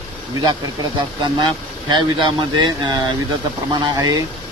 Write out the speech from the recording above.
विजा कडकडत असताना ह्या विजामध्ये विजाचं प्रमाण आहे.